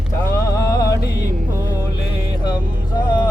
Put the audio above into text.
ചാടി പോലെ ഹംസ.